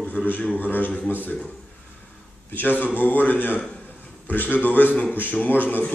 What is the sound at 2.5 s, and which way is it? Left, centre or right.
Speech, left.